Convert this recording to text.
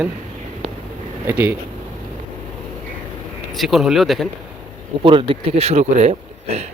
এটি চিকন হলেও দেখেন উপরের দিক থেকে শুরু করে।